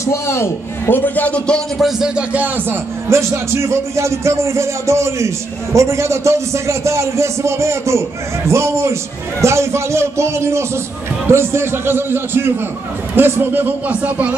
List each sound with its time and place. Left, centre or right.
0.0 s a man's voice: left; by 1.6 s centre
1.8 s speech: centre
2.3 s speech: right
3.1 s a man's voice: right